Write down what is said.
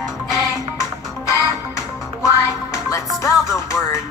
A-N-Y. Let's spell the word.